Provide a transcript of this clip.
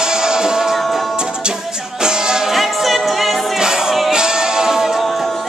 Exodus is here.